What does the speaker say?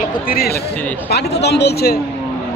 30। 30। পাটি তো দাম বলছে।